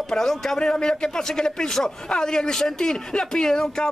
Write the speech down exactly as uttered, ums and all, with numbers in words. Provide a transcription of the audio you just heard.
Para Don Cabrera, mira qué pase que le piso Adriel Vicentín, la pide Don Cabrera.